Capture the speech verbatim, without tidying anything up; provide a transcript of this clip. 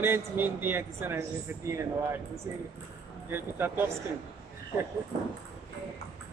Ne ntumi ndi yɛn te sɛ na ɛdi yɛn no wa sɛ yɛkuta tough skin.